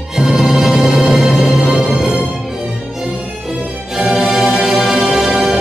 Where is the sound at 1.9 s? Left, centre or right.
Centre.